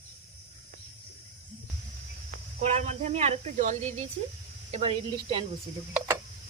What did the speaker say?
কড়ার মধ্যে আমি আর একটু জল দিয়ে দিয়েছি। এবার ইডলি স্ট্যান্ড বসিয়ে দেবো।